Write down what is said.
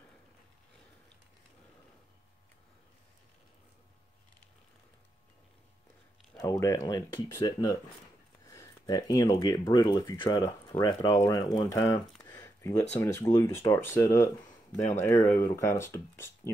Hold that and let it keep setting up. That end will get brittle if you try to wrap it all around at one time. If you let some of this glue to start set up down the arrow, it'll kind of,